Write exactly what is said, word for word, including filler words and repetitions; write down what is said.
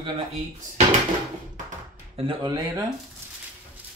We're gonna eat a little later.